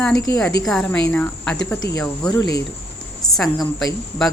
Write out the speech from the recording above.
దానికి అధికారమైన అధిపతి ఎవ్వరూ లేరు. సంఘంపై.